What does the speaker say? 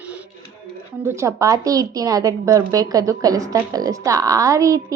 ಒಂದು ಚಪಾತಿ ಹಿಟ್ಟಿನ ಹದಕ್ಕೆ ಬರಬೇಕದು ಕಲಿಸ್ತಾ ಕಲಿಸ್ತಾ ಆ ರೀತಿ.